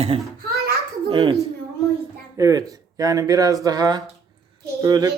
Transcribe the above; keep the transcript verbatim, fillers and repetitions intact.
Hala tadını Evet. bilmiyorum o yüzden. Evet. Yani biraz daha böyle.